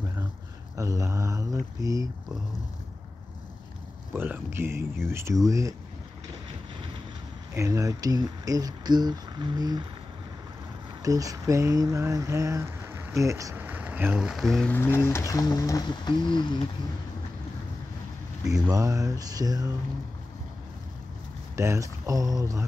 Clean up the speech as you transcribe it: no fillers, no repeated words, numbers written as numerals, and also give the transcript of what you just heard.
Around a lot of people, but I'm getting used to it. And I think it's good for me. This fame I have, it's helping me to be myself. That's all I